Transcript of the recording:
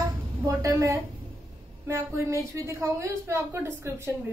Bottom है। मैं आपको इमेज भी दिखाऊंगी, उसमें आपको डिस्क्रिप्शन भी।